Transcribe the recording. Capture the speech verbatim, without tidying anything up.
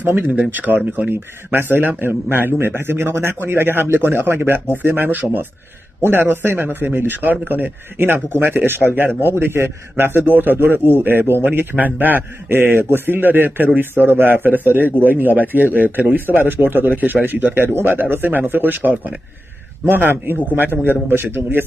ما می‌دونیم داریم چیکار می‌کنیم، مسائل هم معلومه. بعضی می‌گن آقا نکنید اگه حمله کنه، آقا مگه به گفته من و شماست؟ اون در راستای منافع ملیش کار می‌کنه. این هم حکومت اشغالگر ما بوده که رفته دور تا دور او به عنوان یک منبع گسیل داده تروریستا رو و فرستاده گروهای نیابتی تروریست رو براش دور تا دور کشورش ایجاد کرده. اون بعد در راستای منافع خودش کار کنه. ما هم این حکومتمون یادمون باشه جمهوری.